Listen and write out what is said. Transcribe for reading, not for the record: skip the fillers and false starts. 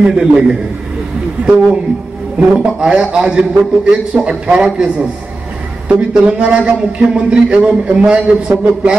में डर लगे हैं। तो वो आया आज रिपोर्ट तो 118 केसेस। तभी तेलंगाना का मुख्यमंत्री एवं MIM सब लोग प्लान।